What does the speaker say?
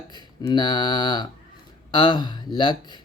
না, আহলাক।